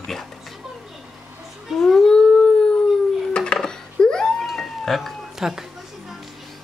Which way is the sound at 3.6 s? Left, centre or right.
Centre.